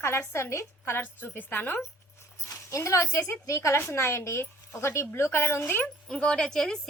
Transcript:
Colours అండి, colours చూపిస్తాను. ఇందులో వచ్చేసి 3 కలర్స్ ఉన్నాయండి. ఒకటి బ్లూ కలర్ ఉంది, ఇంకొకటి వచ్చేసి.